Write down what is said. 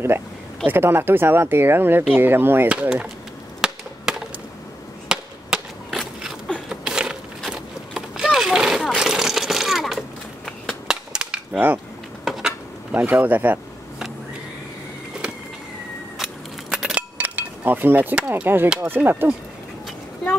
Prudent. Parce que ton marteau, il s'en va entre tes jambes, là, puis j'aime moins ça, là. Voilà. Bon. Bonne chose à faire. On filmait-tu quand j'ai cassé le marteau? Non.